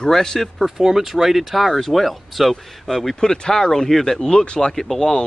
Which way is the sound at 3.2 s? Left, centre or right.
Centre.